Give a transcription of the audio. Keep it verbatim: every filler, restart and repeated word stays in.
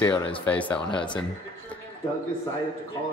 See it on his face, that one hurts him. Doug decided to call.